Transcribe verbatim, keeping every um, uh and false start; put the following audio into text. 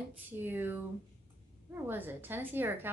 To, where was it? Tennessee or California?